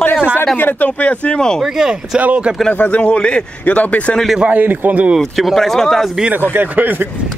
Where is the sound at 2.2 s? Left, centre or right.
Right.